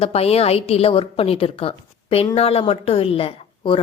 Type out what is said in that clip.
அந்த பையன் ஐடியில் ஒர்க் பண்ணிட்டு இருக்கான். பெண்ணால மட்டும் இல்லை, ஒரு